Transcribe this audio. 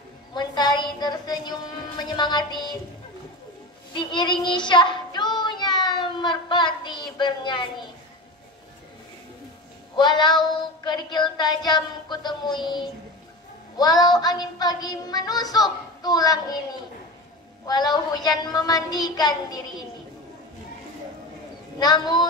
Mentari tersenyum menyemangati, diiringi syahdunya merpati bernyanyi. Walau kerikil tajam kutemui, walau angin pagi menusuk tulang ini, walau hujan memandikan diri ini. Namun